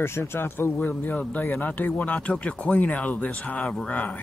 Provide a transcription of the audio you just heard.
Since I fooled with them the other day, and I tell you what, I took the queen out of this hive right.